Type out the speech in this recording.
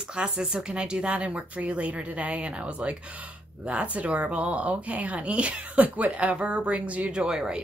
Classes, so can I do that and work for you later today? And I was like, that's adorable. Okay, honey. Like, whatever brings you joy right